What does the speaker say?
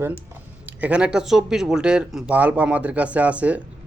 এখানে একটা 24 ভোল্টের বাল্ব আমাদের কাছে আছে।